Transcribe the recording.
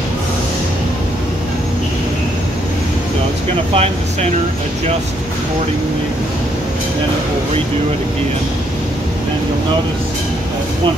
So it's going to find the center, adjust accordingly, then it will redo it again. And you'll notice at one